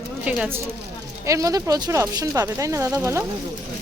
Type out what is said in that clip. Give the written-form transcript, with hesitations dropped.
ঠিক আছে, এর মধ্যে প্রচুর অপশন পাবে, তাই না দাদা বলো?